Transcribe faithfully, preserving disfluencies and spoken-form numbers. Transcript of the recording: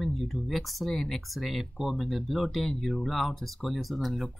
You do X-ray, and X-ray if Cobb angle below ten, you rule out the scoliosis and look.